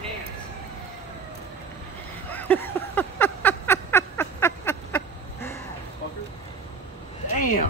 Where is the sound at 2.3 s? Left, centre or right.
Centre.